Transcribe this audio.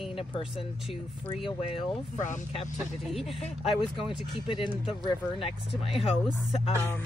A person to free a whale from captivity. I was going to keep it in the river next to my house.